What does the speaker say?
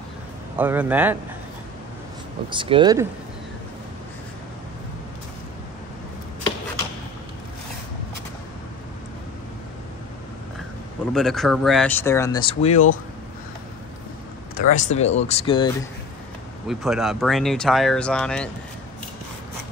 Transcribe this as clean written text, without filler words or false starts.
Other than that, looks good. A little bit of curb rash there on this wheel. The rest of it looks good. We put brand new tires on it.